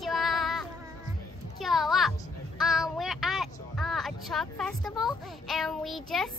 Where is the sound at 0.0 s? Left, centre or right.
Centre.